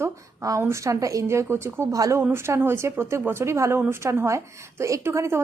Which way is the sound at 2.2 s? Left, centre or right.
Right.